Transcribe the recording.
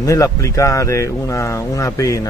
Nell'applicare una pena.